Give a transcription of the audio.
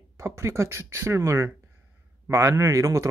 파프리카 추출물, 마늘 이런 거.